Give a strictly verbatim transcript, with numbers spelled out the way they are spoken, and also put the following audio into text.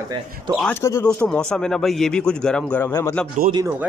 हैं। तो आज का जो दोस्तों मौसम है ना भाई, ये भी कुछ गर्म गर्म है, मतलब दो दिन हो गए।